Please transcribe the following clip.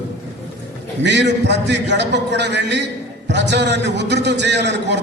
మీరు ప్రతి గడపకు కూడా వెళ్ళి ప్రచారాన్ని ఉధృతం చేయాలని కోరుతున్నాను.